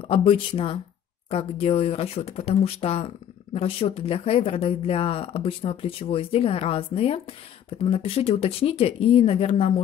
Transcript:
Обычно, как делаю расчеты, потому что расчеты для Хейварда и для обычного плечевого изделия разные. Поэтому напишите, уточните и, наверное,